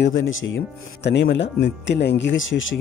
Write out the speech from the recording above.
തന്നെ ചെയ്യും. തന്നെയുമല്ല, നിത്യലൈംഗിക ശേഷി.